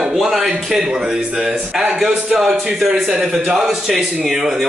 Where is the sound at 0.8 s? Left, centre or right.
Centre.